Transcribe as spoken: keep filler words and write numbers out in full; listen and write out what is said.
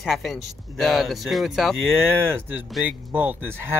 Half inch. The, the, the screw itself? Yes, this big bolt is half.